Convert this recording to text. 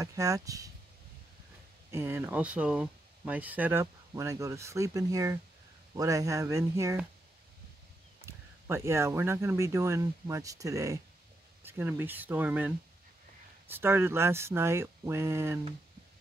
Hatch, and also my setup when I go to sleep in here, what I have in here. But yeah, we're not going to be doing much today. It's going to be storming. It started last night when